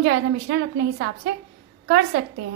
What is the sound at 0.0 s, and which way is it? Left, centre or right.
A woman's voice, right.